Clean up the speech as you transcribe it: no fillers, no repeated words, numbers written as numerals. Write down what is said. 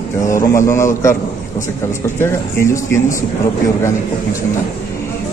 Teodoro Maldonado Carbo y José Carlos Corteaga, ellos tienen su propio orgánico funcional.